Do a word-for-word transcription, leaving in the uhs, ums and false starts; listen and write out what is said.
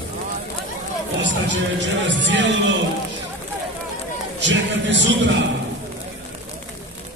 Ostaće večeras cijelu noć. Čekati sutra.